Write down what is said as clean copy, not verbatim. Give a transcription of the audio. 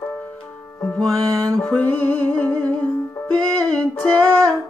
When we'll be there.